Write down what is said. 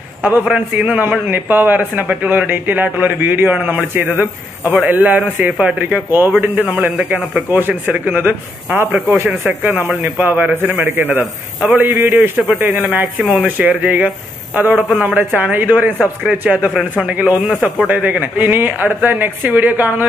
അപ്പോൾ ഫ്രണ്ട്സ്, ഇന്ന് നമ്മൾ നിപ്പ വൈറസിനെ പറ്റിയുള്ള ഒരു ഡീറ്റെയിൽ ആയിട്ടുള്ള ഒരു വീഡിയോ ആണ് നമ്മൾ ചെയ്തത്. അപ്പോൾ എല്ലാവരും സേഫ് ആയിട്ടിരിക്കുക. കോവിഡിന്റെ നമ്മൾ എന്തൊക്കെയാണ് പ്രിക്കോഷൻസ് എടുക്കുന്നത്, ആ പ്രിക്കോഷൻസ് ഒക്കെ നമ്മൾ നിപ്പ വൈറസിനും എടുക്കേണ്ടതാണ്. അപ്പോൾ ഈ വീഡിയോ ഇഷ്ടപ്പെട്ട് കഴിഞ്ഞാൽ മാക്സിമം ഒന്ന് ഷെയർ ചെയ്യുക. അതോടൊപ്പം നമ്മുടെ ചാനൽ ഇതുവരെയും സബ്സ്ക്രൈബ് ചെയ്യാത്ത ഫ്രണ്ട്സ് ഉണ്ടെങ്കിൽ ഒന്ന് സപ്പോർട്ട് ചെയ്തേക്കണേ. ഇനി അടുത്ത നെക്സ്റ്റ് വീഡിയോ കാണുന്ന.